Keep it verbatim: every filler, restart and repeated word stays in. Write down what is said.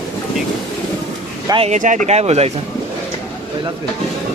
ठीक आहे. काय याच्या आधी काय भाव जायचं? पहिलाच.